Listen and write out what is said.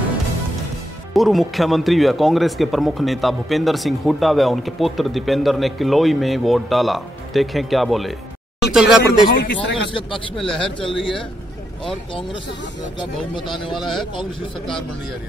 पूर्व मुख्यमंत्री व कांग्रेस के प्रमुख नेता भूपेंद्र सिंह हुड्डा व उनके पुत्र दीपेंद्र ने किलोई में वोट डाला। देखें क्या बोले। चल रहा है प्रदेश में कांग्रेस के पक्ष में लहर चल रही है और कांग्रेस का बहुमत आने वाला है, कांग्रेस की सरकार बन रही है।